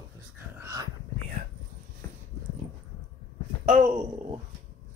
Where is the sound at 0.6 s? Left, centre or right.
Centre.